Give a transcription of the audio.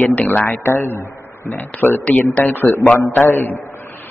នទាំងឡាយទៅណា ធ្វើទានទៅ ធ្វើបុណ្យទៅ។